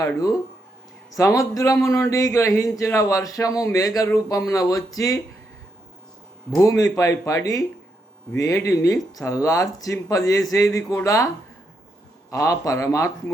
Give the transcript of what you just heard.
సముద్రము నుండి గ్రహించిన వర్షము మేఘరూపమున వచ్చి భూమిపై పడి వేడిని చల్లార్చింపజేసేది కూడా ఆ పరమాత్మ.